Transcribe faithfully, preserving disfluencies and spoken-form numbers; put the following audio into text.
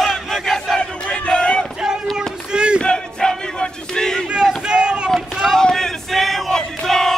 Look outside the window. Tell me what you see. Tell me what you see. Sand walking tall. In the sand walking tall.